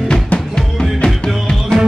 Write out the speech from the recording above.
Holding your doors.